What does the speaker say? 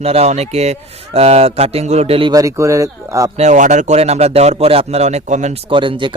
আপনারা অনেকে কাটিংগুলো ডেলিভারি করে আপনারা অর্ডার করেন, আমরা দেওয়ার পরে আপনারা অনেক কমেন্টস করেন যে।